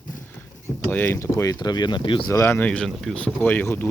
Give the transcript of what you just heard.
Але я їм такої трави напівзеленої, вже напівсухої годую.